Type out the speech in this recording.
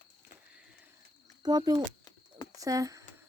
Попіл це.